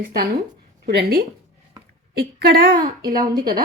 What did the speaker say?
ఇస్తాను చూడండి. ఇక్కడ ఇలా ఉంది కదా.